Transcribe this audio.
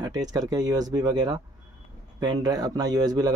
Attach करके USB वगैरह, pen drive अपना USB लगा।